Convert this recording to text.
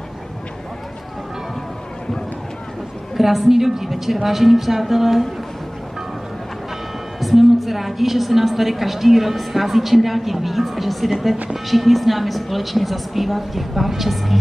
Krásný dobrý večer, vážení přátelé. Jsme moc rádi, že se nás tady každý rok schází čím dál tím víc a že si jdete všichni s námi společně zaspívat těch pár českých.